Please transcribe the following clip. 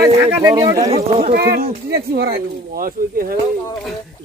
গরম পানি যত।